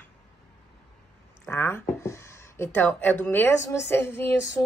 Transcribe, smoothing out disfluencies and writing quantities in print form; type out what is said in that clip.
Tá? Então, é do mesmo serviço.